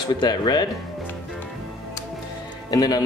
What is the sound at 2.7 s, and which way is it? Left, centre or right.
Speech, left.